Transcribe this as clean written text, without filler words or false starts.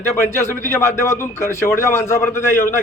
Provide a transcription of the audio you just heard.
त्या पंचायत समितीच्या माध्यमातून शेवटच्या माणसापर्यंत त्या योजना.